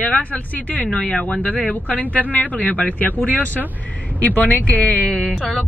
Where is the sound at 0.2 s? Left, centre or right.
Left.